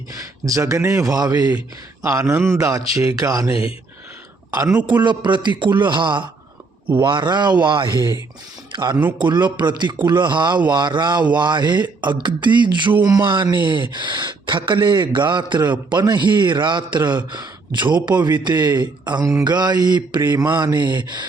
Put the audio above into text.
जगणे व्हावे आनंदाचे गाणे. अनुकूल प्रतिकूल हा वारा वाहे, अनुकूल प्रतिकूल हा वारा वाहे अगदी जोमाने. थकले गात्र पण ही रात्र झोपविते अंगाई प्रेमाने.